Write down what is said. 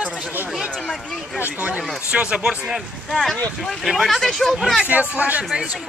Дети могли играть. Что не надо? Все, забор сняли. Да. Его надо еще убрать. Все слышали.